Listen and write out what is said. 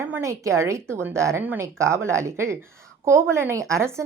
அரண்மனைக்கு அழைத்து வந்த அரண்மனை காவலாளிகள் கோவலனை அரசன்.